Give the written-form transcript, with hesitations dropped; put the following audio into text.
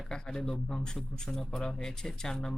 হারে লভ্যাংশ ঘোষণা করা হয়েছে। 4 নম্বর।